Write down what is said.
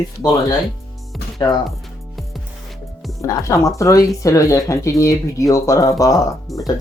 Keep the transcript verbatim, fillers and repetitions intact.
বলা যায়। এটা মানে আসা মাত্রই সেল হয়ে যায়। ফ্যানটি নিয়ে ভিডিও করা বা এটা।